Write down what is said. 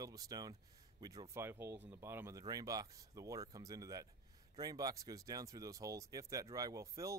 Filled with stone. We drilled 5 holes in the bottom of the drain box. The water comes into that drain box, goes down through those holes. If that Drywell fills,